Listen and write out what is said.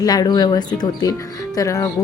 लाडू व्यवस्थित होतील. तर.